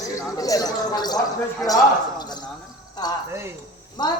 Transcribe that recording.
பார்த்து பேசிக்கிறா. அம்மா.